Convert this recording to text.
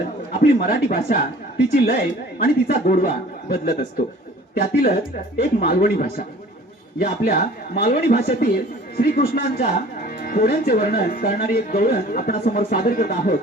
आपली मराठी भाषा तिची लय आणि तिचा गोडवा बदलत असतो. त्यातीलच एक मालवणी भाषा. या आपल्या मालवणी भाषेतील श्रीकृष्णांच्या कोड्यांचे वर्णन करणारी एक गवळण आपणासमोर सादर करत आहोत.